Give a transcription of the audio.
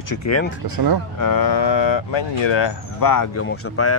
Csiként. Köszönöm. Mennyire vágja most a pályán?